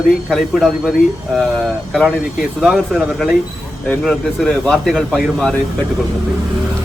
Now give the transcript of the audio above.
கலைப்பீடாதிபதி கலாநிதி K. Sudhakar sir அவர்களை எங்களுக்கு சிறு வார்த்தைகள் பகிருமாறு கேட்டுக்கொள்கின்றேன்.